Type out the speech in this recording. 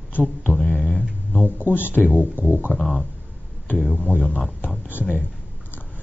ちょっとね、残しておこうかなって思うようになったんですね。